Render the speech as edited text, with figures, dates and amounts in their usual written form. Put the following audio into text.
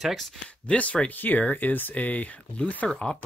Text. This right here is a Luther opera.